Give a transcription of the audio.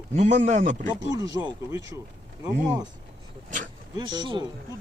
Ну мене, наприклад. Та пулю жалко, ви чо? На Ну. вас. Ви що?